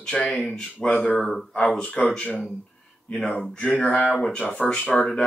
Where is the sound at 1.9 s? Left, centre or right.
Left.